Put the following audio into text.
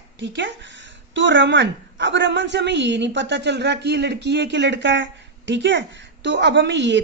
ठीक है। तो रमन, अब रमन से हमें ये नहीं पता चल रहा कि ये लड़की है कि लड़का है, ठीक है। तो अब हमें ये